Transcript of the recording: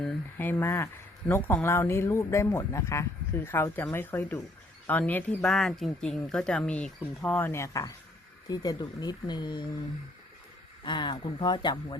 ให้มาก นกของเรานี่ลูบได้หมดนะคะ คือเขาจะไม่ค่อยดุ ตอนนี้ที่บ้านจริงๆก็จะมีคุณพ่อเนี่ยค่ะ ที่จะดุนิดนึง คุณพ่อจับหัว